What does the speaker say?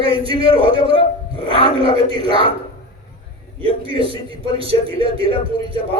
Engineer होते बरं, रांग लागती रांग. MPSC ची परीक्षा दिल्या दिल्या पोरीच्या.